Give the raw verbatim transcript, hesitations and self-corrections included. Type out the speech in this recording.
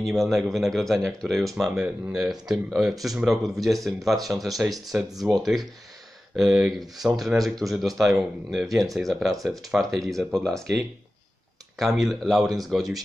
Minimalnego wynagrodzenia, które już mamy w tym, w przyszłym roku dwudziestym dwa tysiące sześćset złotych. Są trenerzy, którzy dostają więcej za pracę w czwartej lidze podlaskiej. Kamil Lauryn zgodził się.